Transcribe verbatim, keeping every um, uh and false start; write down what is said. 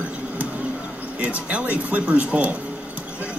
It's L A Clippers ball.